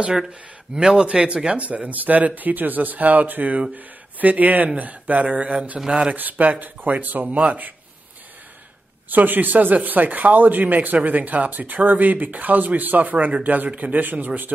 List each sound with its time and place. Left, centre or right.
0.3 s speech: centre
1.6 s speech: right
4.7 s a sound: right
5.9 s speech: right
6.1 s speech: right
9.1 s speech: right
13.7 s speech: right
14.2 s speech: right